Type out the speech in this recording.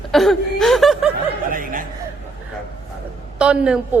อะไรอีกนะ ต้นหนึ่งปลูก